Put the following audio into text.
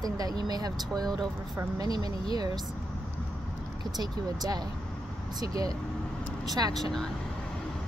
That you may have toiled over for many, many years could take you a day to get traction on.